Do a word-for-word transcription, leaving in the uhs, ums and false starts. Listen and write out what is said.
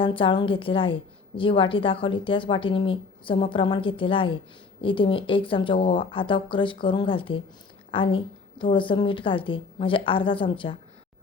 छान चाळून घेतलेला आहे. जी वाटी दाखवली त्याच वाटीने मी समप्रमाण घेतलेलं आहे. इथे मी एक चमचा ओवा हातावर क्रश करून घालते आणि थोडंसं मीठ घालते, म्हणजे अर्धा चमचा.